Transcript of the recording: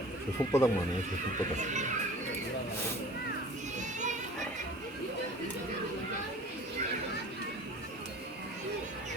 제 손바닥만 해요, 제 손바닥.